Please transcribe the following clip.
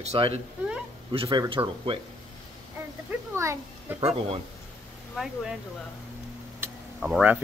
Excited? Mm-hmm. Who's your favorite turtle? Quick. The purple one. The purple one. Michelangelo. I'm a Raphael.